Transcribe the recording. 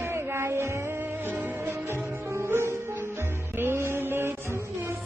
ကရဲ့မေလေးချစ်။